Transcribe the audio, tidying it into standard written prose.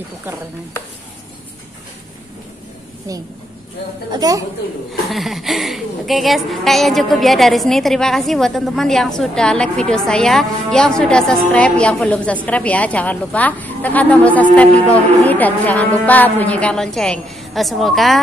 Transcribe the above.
Ditukar ini. Nih. Oke. Oke guys, kayaknya cukup ya dari sini. Terima kasih buat teman-teman yang sudah like video saya, yang sudah subscribe, yang belum subscribe ya, jangan lupa tekan tombol subscribe di bawah ini dan jangan lupa bunyikan lonceng. Semoga